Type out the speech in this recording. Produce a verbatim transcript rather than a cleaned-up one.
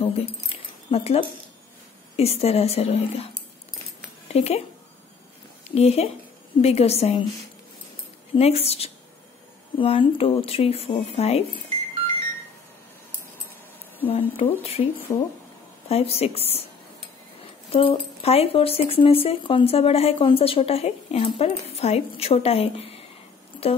होगे, मतलब इस तरह से रहेगा। ठीक है, ये है bigger sign. Next one two three four five, one two three four five six. तो फाइव और सिक्स में से कौन सा बड़ा है कौन सा छोटा है? यहाँ पर फाइव छोटा है। तो।